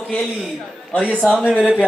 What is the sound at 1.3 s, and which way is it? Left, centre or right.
Speech, right.